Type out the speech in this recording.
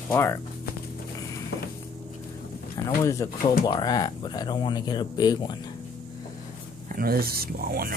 Apart. I know where there's a crowbar at, but I don't want to get a big one. I know there's a small one.